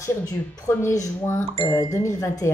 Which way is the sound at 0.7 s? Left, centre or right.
Left.